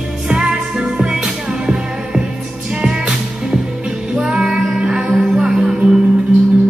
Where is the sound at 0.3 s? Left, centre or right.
Centre.